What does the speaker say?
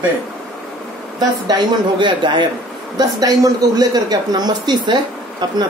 10 diamond हो गया गायब। 10 डायमंड को लेकर के अपना मस्ती से अपना।